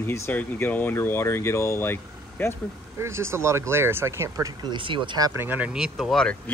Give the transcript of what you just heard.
He's starting to get all underwater and get all like, Casper. There's just a lot of glare, so I can't particularly see what's happening underneath the water.